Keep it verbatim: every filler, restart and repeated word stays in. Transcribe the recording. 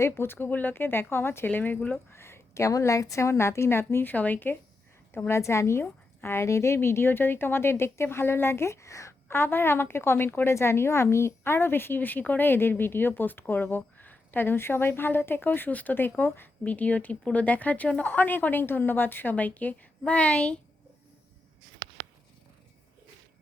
এই পুচকুগুলোকে দেখো, আমার ছেলে মেয়েগুলো কেমন লাগছে, আমার নাতি নাতনি সবাইকে তোমরা জানিও। আর এদের ভিডিও যদি তোমাদের দেখতে ভালো লাগে আবার আমাকে কমেন্ট করে জানিও, আমি আরও বেশি বেশি করে এদের ভিডিও পোস্ট করব। তাই সবাই ভালো থেকো, সুস্থ থেকো। ভিডিওটি পুরো দেখার জন্য অনেক অনেক ধন্যবাদ সবাইকে। বাই।